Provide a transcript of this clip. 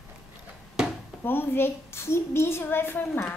Vamos ver que bicho vai formar.